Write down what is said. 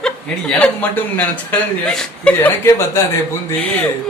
ஏடி, எனக்கு மட்டும் நினைச்சா இது எனக்கே பத்தாதே பூந்தி.